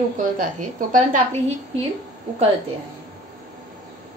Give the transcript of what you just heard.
उकळत आहे तोपर्यंत आपली ही खीर उकळते आहे.